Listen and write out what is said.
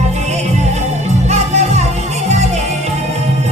हाक मारी.